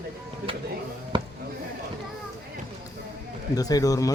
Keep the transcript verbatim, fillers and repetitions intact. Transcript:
இந்த சைடு ஒரு.